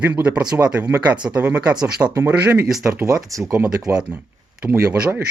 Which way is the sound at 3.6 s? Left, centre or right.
Centre.